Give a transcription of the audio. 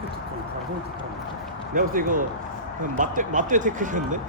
내가 봤을 때 이거 그냥 맞대 태클이었네.